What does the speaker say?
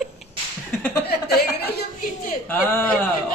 देख रही है पीछे। हाँ।